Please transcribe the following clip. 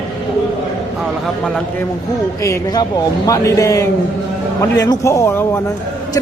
เอาละครับมาหลังเกมของคู่เอกนะครับผมมณีแดง มณีแดงลูกพ่อครับวันนั้น